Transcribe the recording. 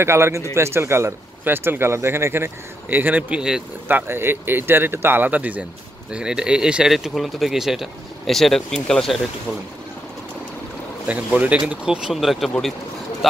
Colour কিন্তু pastel colour, pastel colour. দেখেন এখানে এখানে এটার এটা তো আলাদা ডিজাইন। দেখেন এটা এই সাইডে একটু খোলেন তো দেখি, এই সাইডটা পিঙ্ক কালার সাইডে একটু খোলেন। দেখেন বডিটা কিন্তু খুব সুন্দর একটা বডি।